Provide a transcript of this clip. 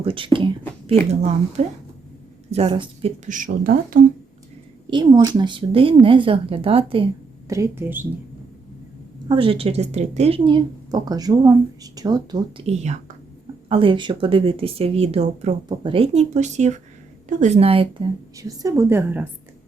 Під лампи. Зараз підпишу дату, і можна сюди не заглядати 3 тижні. А вже через 3 тижні покажу вам, що тут і як. Але якщо подивитися відео про попередній посів, то ви знаєте, що все буде гаразд.